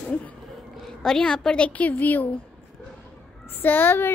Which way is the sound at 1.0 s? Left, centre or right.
Centre.